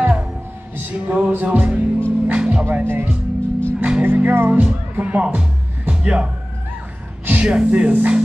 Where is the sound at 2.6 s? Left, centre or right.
Right.